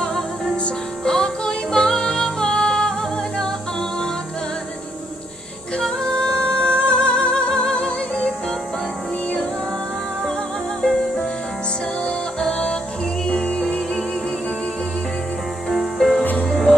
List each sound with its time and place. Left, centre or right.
1.0 s music: centre
5.8 s music: centre
10.8 s music: centre
12.4 s music: centre
15.7 s music: centre